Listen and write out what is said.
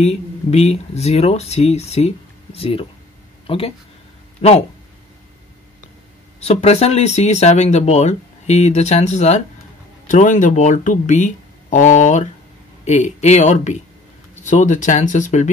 B, 0, C, C, 0. Okay, now so presently C is having the ball. The chances are throwing the ball to B or A or B. So the chances will be